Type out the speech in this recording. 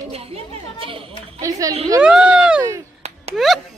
El celular no se le va a caer.